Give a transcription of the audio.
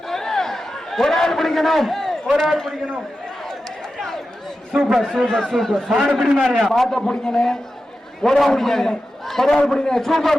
ஒரு ஆள் பிடிக்கணும், ஒரு ஆள் பிடிக்கணும். Super super super. மாடு பிடி மாறியா. மாட்டை பிடிக்கணும். ஒரு ஆள் பிடிக்கணும், ஒரு ஆள் பிடிக்கணும். சூப்பர்.